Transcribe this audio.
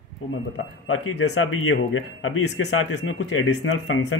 वो मैं बता। बाकी जैसा अभी ये हो गया, अभी इसके साथ इसमें कुछ एडिशनल फंक्शन।